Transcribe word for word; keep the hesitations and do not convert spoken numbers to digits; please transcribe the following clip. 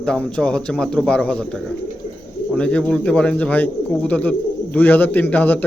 দাম চাওয়া হচ্ছে মাত্র বারো হাজার টাকা। অনেকে বলতে পারেন যে ভাই কবুতর তো দুই হাজার তিনটা হাজার টাকা।